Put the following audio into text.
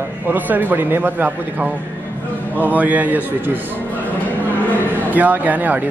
और उससे भी बड़ी नेमत मैं आपको दिखाऊं, और वो ये स्विचेस, क्या कहने।